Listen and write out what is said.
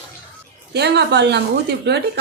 தேங்காய் பால் நம்ம ஊற்றி விட்டு வாட்டி.